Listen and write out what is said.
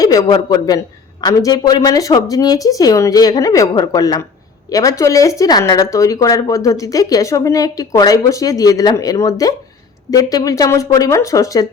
ব্যবহার করবেন। আমি যে পরিমাণে সবজি নিয়েছি সেই অনুযায়ী এখানে ব্যবহার করলাম। এবার চলে এসেছি রান্নাটা তৈরি করার পদ্ধতিতে। গ্যাস ওভেনে একটি কড়াই বসিয়ে দিয়ে দিলাম এর মধ্যে 1.5 টেবিল চামচ পরিমাণ সর্ষের।